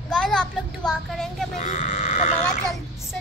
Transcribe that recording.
Guys आप लोग दुआ करेंगे मेरी हमारा जल्द से।